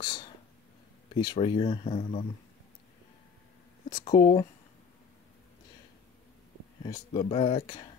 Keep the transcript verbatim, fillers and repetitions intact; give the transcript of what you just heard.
Piece right here, and um, it's cool. Here's the back.